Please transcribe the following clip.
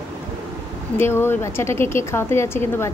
দিয়ে ওই বাচ্চাটাকে কেক খাওয়াতে যাচ্ছে, কিন্তু।